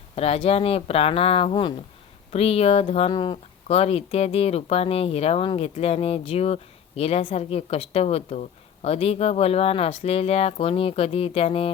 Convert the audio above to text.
राजाने प्राणाहून प्रिय धन कर इत्यादी रूपाने हिरावून घेतल्याने जीव गेल्यासारखे कष्ट होतो. अधिक बलवान असलेल्या कोणी कधी त्याने.